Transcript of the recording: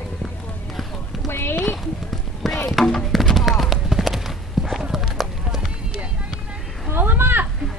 Wait. Wait. Pull him up.